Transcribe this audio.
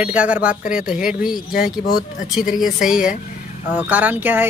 Head का अगर बात करें तो हेड भी जो है कि बहुत अच्छी तरीके से सही है। और कारण क्या है?